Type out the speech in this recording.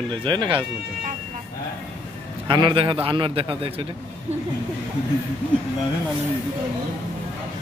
रहेछ होइन खासमा त। अनुहार देखा त, अनुहार देखा त एकचोटि।